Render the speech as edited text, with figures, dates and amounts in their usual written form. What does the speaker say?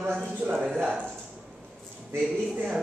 No has dicho la verdad. Debiste haber.